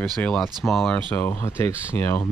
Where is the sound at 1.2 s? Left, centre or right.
Left.